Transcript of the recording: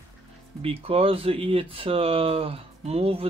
because it's move.